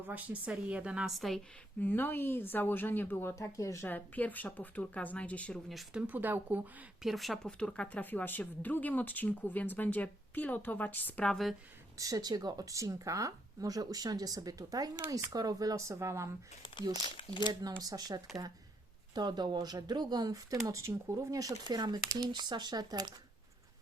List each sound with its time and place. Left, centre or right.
0.1 s a woman's voice: centre
1.8 s speech: left
3.3 s speech: left
3.8 s speech: left
5.9 s speech: centre
7.0 s speech: centre
7.4 s speech: centre
11.3 s speech: centre
11.9 s speech: right
15.9 s speech: right
17.0 s speech: left
17.5 s speech: right
21.7 s speech: right